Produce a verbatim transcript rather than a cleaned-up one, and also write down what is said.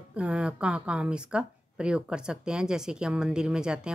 कहाँ कहाँ हम इसका प्रयोग कर सकते हैं। जैसे कि हम मंदिर में जाते हैं।